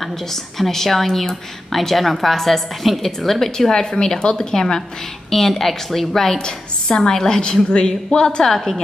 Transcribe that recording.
I'm just kind of showing you my general process. I think it's a little bit too hard for me to hold the camera and actually write semi-legibly while talking.